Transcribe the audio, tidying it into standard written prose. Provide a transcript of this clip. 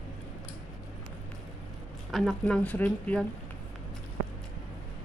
Anak ng shrimp yan.